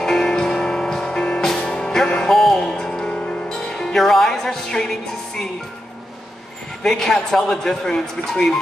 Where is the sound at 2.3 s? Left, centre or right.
Centre.